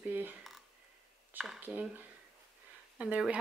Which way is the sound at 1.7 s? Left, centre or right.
Right.